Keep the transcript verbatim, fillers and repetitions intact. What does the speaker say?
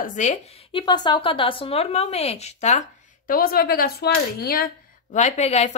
Fazer e passar o cadastro normalmente, tá? Então, você vai pegar sua linha, vai pegar e